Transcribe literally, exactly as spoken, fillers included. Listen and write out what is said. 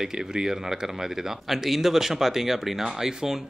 Like every year நடக்கிற மாதிரி தான். அண்ட் இந்த வருஷம் பார்த்தீங்க அப்படின்னா ஐஃபோன்.